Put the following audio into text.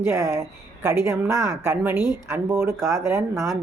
கடிதம்னா கண்மணி, அன்போடு காதலன் நான்.